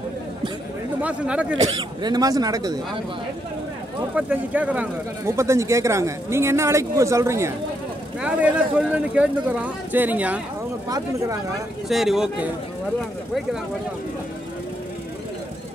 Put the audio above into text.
2 மாசம் நடக்குது. 2 மாசம் நடக்குது. 35 கேட்குறாங்க. 35 கேட்குறாங்க. நீங்கள் என்ன விலைக்கு சொல்கிறீங்க? மேலே என்ன சொல்லுன்னு கேட்டுக்கிறோம். சரிங்க. அவங்க பார்த்துன்னுக்குறாங்க. சரி, ஓகே. வருவாங்க, போய்க்கிறாங்க, வருவாங்க.